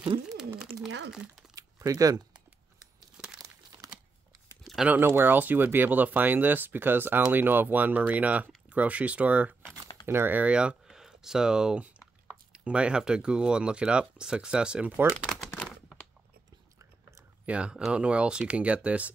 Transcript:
Yum. Pretty good. I don't know where else you would be able to find this because I only know of one marina grocery store in our area. So you might have to Google and look it up. Success Import. Yeah, I don't know where else you can get this.